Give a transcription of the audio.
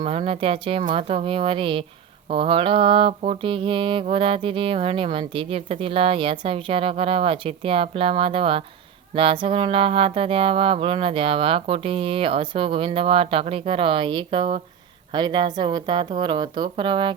म्हणून त्याचे महत्त्व होईवरी. ओहळ पोटी घे गोदातीरी, म्हणून म्हणती तीर्थ तिला. याचा विचार करावा चित्ती आपला माधवा. दासगणूला हात द्यावा बुडून द्यावा कोठेही असो गोविंदबा टाकळीकर. एक हरिदास होता थोर, तो परवा.